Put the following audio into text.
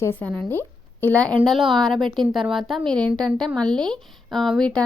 చేశానండి. ఇలా ఎండలో ఆరబెట్టిన తర్వాత మీరు ఏంటంటే మళ్ళీ.